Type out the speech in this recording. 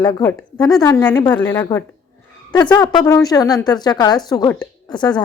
घट, धनधान्याने भरलेला घट. त्याचा अपभ्रंश नंतरच्या काळात सुघट असा झाला.